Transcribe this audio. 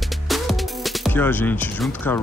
Aqui, ó, gente, junto com a